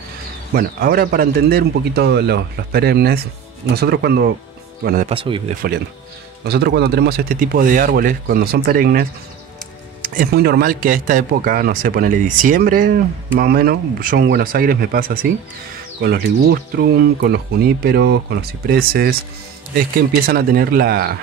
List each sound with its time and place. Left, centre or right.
0.6 s speech: right
5.1 s speech: right
5.5 s speech: right
10.0 s speech: right